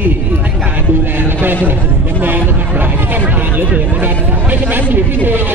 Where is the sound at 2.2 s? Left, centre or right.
Right.